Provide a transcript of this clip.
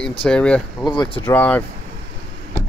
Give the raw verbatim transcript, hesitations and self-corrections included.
Interior, lovely to drive.